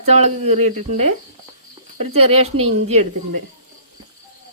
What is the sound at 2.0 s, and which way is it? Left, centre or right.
Speech, centre.